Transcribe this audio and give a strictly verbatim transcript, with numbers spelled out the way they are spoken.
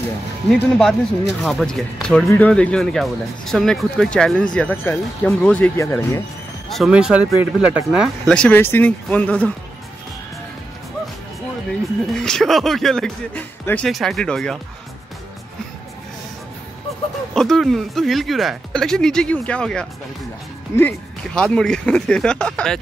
नहीं तूने बात नहीं सुनी। हाँ बच गए, छोड़, वीडियो में देख लिया मैंने क्या बोला है। सबने खुद को एक चैलेंज दिया था कल कि हम रोज़ ये किया करेंगे। सो मैं इस वाले पेड़ पे लटकना है। लक्ष्य भेजती नहीं, फोन दो तो। क्या हो गया लक्ष्य? लक्ष्य एक्साइटेड हो गया। और तू तू हिल क्यों रहा है लक्ष्य? नीचे क्यों, क्या हो गया? नहीं हाथ मुड़ गया तेरा।